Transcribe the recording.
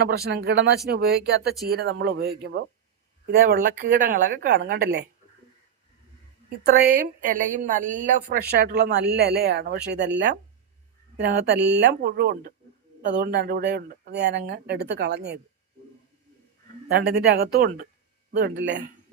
പ്രശ്നം. കീടനാശിനി ഉപയോഗിക്കാത്ത ചീര നമ്മൾ ഉപയോഗിക്കുമ്പോൾ ഇതേപോലുള്ള കീടങ്ങളൊക്കെ കാണും. കണ്ടില്ലേ? ഇത്രയും ഇലയും നല്ല ഫ്രഷ് ആയിട്ടുള്ള നല്ല ഇലയാണ്. പക്ഷെ ഇതെല്ലാം ഇതിനകത്തെല്ലാം പുഴുവുണ്ട്. അതുകൊണ്ടാണ് ഇവിടെ ഉണ്ട്. അത് ഞാനങ്ങ് എടുത്ത് കളഞ്ഞത്. അതുകൊണ്ട് ഇതിന്റെ അകത്തും ഉണ്ട്. ഇത് കണ്ടില്ലേ?